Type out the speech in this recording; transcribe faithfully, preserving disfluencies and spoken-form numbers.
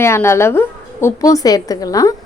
தேவையான அளவு உப்பும் சேர்த்துக்கலாம்.